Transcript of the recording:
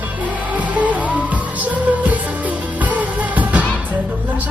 ฉันไม่มีสติ เธอกำลัง